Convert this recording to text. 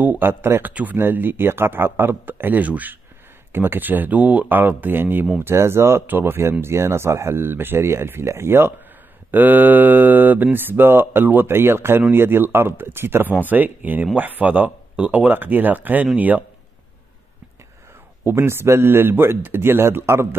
الطريق تشوفنا اللي هي قاطعه الأرض على جوج كما كتشاهدوا. الأرض يعني ممتازة، التربة فيها مزيانه، صالحه للمشاريع الفلاحية. بالنسبة للوضعيه القانونية ديال الأرض titre foncier، يعني محفظة، الأوراق ديالها قانونية. وبالنسبة للبعد ديال هذه الأرض.